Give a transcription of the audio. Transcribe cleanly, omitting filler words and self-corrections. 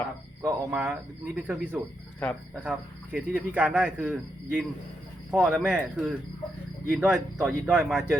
ก็ออกมานี่เป็นเครื่องพิสูจน์ ครับ นะครับเขตที่จะพิการได้คือยีน พ่อและแม่คือ ยีนด้อยต่อยีนด้อยมาเจอ